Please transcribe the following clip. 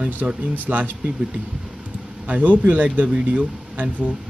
in/ppt. I hope you like the video, and for